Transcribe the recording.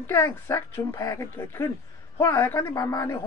แกล้งแซคชุมแพกันเกิดขึ้น เพราะหลายครั้งที่ผ่านมาเนี่ย